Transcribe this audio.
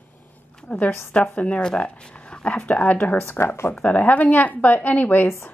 There's stuff in there that I have to add to her scrapbook that I haven't yet. But anyways,